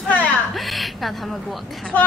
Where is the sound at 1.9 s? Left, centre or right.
Left.